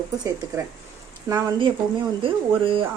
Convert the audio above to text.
உப்பு சேர்த்துக்கிறேன். நான் வந்து எப்போவுமே வந்து ஒரு